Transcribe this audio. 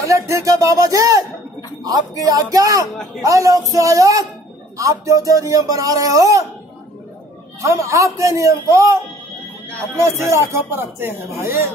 चले ठीक है बाबा जी, आपकी आज्ञा है लोक सेवा आयोग, आप जो जो नियम बना रहे हो हम आपके नियम को अपने सिर आंखों पर रखते हैं भाई।